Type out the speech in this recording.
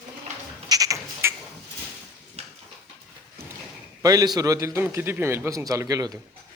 पहिले सुरुवातीला तुम्ही किती फिमेलपासून चालू केलं होतं?